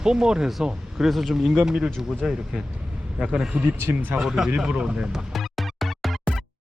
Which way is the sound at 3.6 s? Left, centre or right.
Right.